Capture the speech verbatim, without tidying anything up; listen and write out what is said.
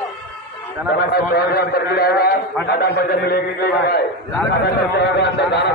चला भाई, सौ ग्राम पर्ची आएगा, फटाफट लेके निकलेगा भाई।